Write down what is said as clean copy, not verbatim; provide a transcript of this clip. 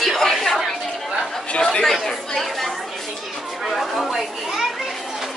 Should have stayed right there.